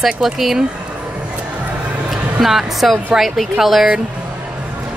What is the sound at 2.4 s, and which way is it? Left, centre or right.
A woman's voice, centre.